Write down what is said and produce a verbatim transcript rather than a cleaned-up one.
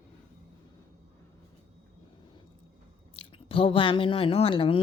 เพราะว่าแม่น้อยนอนแล้ว